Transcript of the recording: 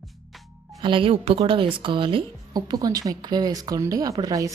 అలాగే ఉప్పు కూడా వేసుకోవాలి. ఉప్పు కొంచెం ఎక్కువే వేసుకోండి, అప్పుడు రైస్.